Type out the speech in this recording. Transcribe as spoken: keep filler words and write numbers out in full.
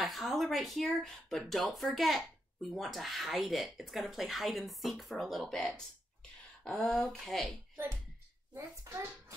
Collar right here, but don't forget, we want to hide it. It's gotta play hide and seek for a little bit. Okay. But let's put.